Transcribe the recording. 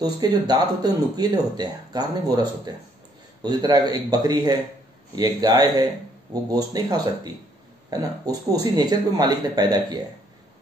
तो उसके जो दांत होते हैं वो नुकीले होते हैं, कार्निवोरस होते हैं। उसी तरह एक बकरी है, ये गाय है, वो गोश्त नहीं खा सकती, है ना, उसको उसी नेचर पे मालिक ने पैदा किया है।